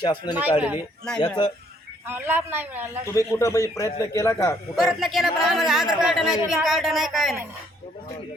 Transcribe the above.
शासनाने काढलेली, याचा लाभ नाही मिळाला. तुम्ही कुठं म्हणजे प्रयत्न केला का कुठं? परत केला, पण आम्हाला आधार कार्ड नाही, पॅन कार्ड नाही, काय नाही.